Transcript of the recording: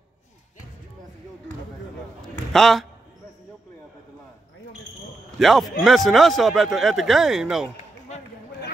Huh? Y'all messing us up at the game, though.